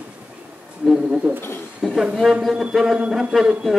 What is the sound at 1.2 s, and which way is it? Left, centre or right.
Speech, centre.